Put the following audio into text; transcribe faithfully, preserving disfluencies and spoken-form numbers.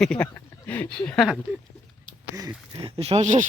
শশা।